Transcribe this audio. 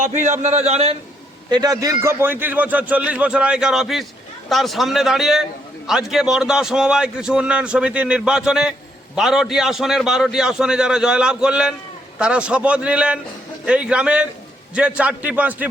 Office আপনারা জানেন, এটা দীর্ঘ 35 বছর 40 বছর আগেকার অফিস। তার সামনে দাঁড়িয়ে আজকে বরদা সমবায় কৃষি উন্নয়ন সমিতির নির্বাচনে 12টি আসনের 12টি আসনে যারা জয়লাভ করলেন, তারা শপথ নিলেন। এই গ্রামের যে 4টি 5টি।